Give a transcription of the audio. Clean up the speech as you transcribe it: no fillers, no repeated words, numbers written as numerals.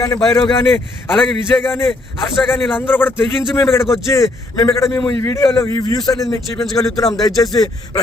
కానీ, భైరవ్ కానీ, అలాగే విజయ్ కానీ, హర్ష కానీ, వీళ్ళందరూ కూడా తెగించి మేము ఇక్కడికి వచ్చి మేము ఈ వీడియోలో ఈ వ్యూస్ అనేది మీకు చూపించగలుగుతున్నాం. దయచేసి.